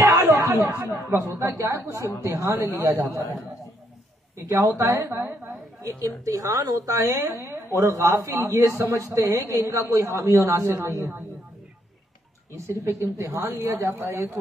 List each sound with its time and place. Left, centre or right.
0.2 s chatter: right
1.1 s speech: right
2.8 s speech: right
4.5 s speech: right
4.7 s speech: right
5.3 s a woman's voice: centre
5.8 s speech: right
12.5 s speech: right
13.5 s speech: right
13.7 s speech: right